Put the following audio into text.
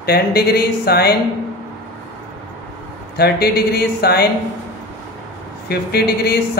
10 degree, sine 30 degree, sine 50 degree.